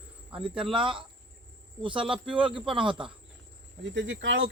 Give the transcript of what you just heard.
आणि त्यांना ऊसाला पिवळकीपणा होता, म्हणजे त्याची काळोखी.